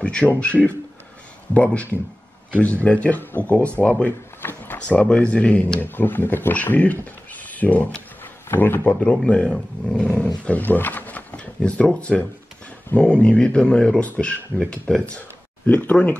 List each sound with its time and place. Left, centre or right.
0.0 s speech: centre
1.5 s speech: left
4.7 s speech: centre
5.9 s speech: left
9.0 s speech: centre
15.6 s speech: left